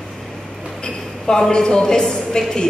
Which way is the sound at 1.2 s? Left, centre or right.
Centre.